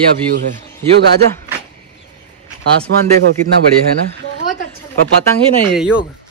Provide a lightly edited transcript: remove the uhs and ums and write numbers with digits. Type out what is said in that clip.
यह व्यू है। युग आजा, आसमान देखो कितना बढ़िया है ना। बहुत अच्छा। पर पतंग ही नहीं है युग।